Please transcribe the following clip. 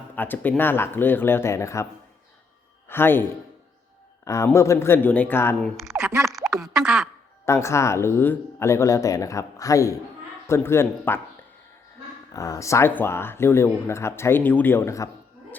อาจจะเป็นหน้าหลักเลยก็แล้วแต่นะครับ ให้เมื่อเพื่อนๆอยู่ในการ แท็บหน้าปุ่มตั้งค่า ตั้งค่าหรืออะไรก็แล้วแต่นะครับ ให้เพื่อนๆปัดซ้ายขวาเร็วๆนะครับ ใช้นิ้วเดียวนะครับ